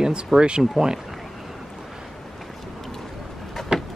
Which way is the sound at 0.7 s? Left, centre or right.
Right.